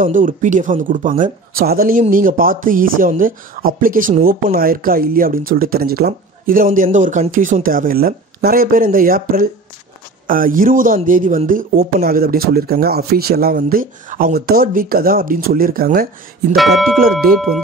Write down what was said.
வந்து ஒரு பிடிஎஃப் வந்து கொடுப்பாங்க. ஸோ அதிலையும் நீங்கள் பார்த்து ஈஸியாக வந்து அப்ளிகேஷன் ஓப்பன் ஆயிருக்கா இல்லையா அப்படின்னு சொல்லிட்டு தெரிஞ்சுக்கலாம். இதில் வந்து எந்த ஒரு கன்ஃபியூஸும் தேவையில்லை. நிறைய பேர் இந்த ஏப்ரல் 20ஆம் தேதி வந்து ஓப்பன் ஆகுது அப்படின்னு சொல்லியிருக்காங்க. அஃபீஷியலாக வந்து அவங்க தேர்ட் வீக் அதான் அப்படின்னு சொல்லியிருக்காங்க. இந்த பர்டிகுலர் டேட் வந்து.